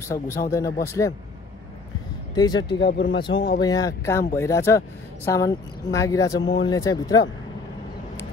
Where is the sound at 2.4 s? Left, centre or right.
Centre.